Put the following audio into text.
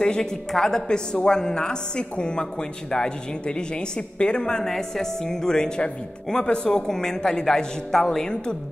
Seja que cada pessoa nasce com uma quantidade de inteligência e permanece assim durante a vida. Uma pessoa com mentalidade de talento